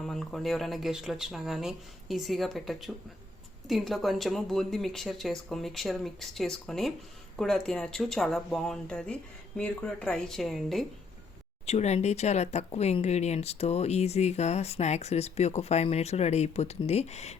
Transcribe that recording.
అనుకోండి, ఎవరైనా గెస్ట్లు వచ్చినా కానీ ఈజీగా పెట్టచ్చు. దీంట్లో కొంచెము బూందీ మిక్చర్ మిక్స్ చేసుకొని కూడా తినచ్చు, చాలా బాగుంటుంది. మీరు కూడా ట్రై చేయండి. చూడండి, చాలా తక్కువ ఇంగ్రీడియంట్స్తో ఈజీగా స్నాక్స్ రెసిపీ ఒక 5 మినిట్స్ రెడీ అయిపోతుంది.